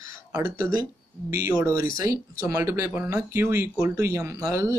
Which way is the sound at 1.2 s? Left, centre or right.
Right.